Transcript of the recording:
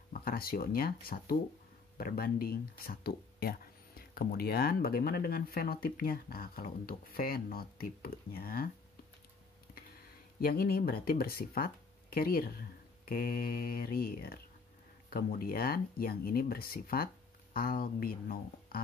Maka rasionya 1 berbanding 1 ya. Kemudian bagaimana dengan fenotipnya? Nah, kalau untuk fenotipenya yang ini berarti bersifat carrier. Kemudian yang ini bersifat albino.